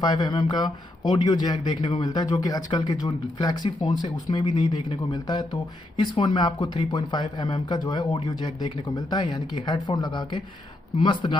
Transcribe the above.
mm का audio Jack देखने को मिलता है, जो कि आजकल के जो फ्लैगशिप फ़ोन है उसमें भी नहीं देखने को मिलता है। तो इस फ़ोन में आपको 3.5 mm का जो है ऑडियो जैक देखने को मिलता है, यानी कि हेडफोन लगा के मस्त।